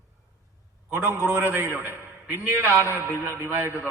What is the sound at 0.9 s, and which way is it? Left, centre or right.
A man's voice, right.